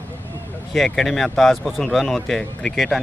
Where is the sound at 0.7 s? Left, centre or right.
Centre.